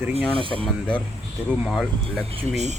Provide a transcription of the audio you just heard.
Thirugnana Sambandar, Thirumal, Lakshmi.